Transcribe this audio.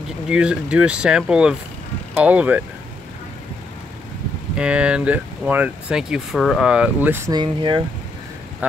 Do a sample of all of it. And I want to thank you for listening here.